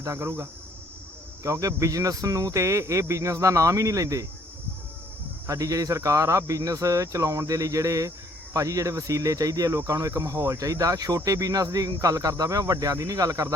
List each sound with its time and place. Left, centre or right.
0.0 s speech: right
1.5 s speech: right
5.5 s speech: right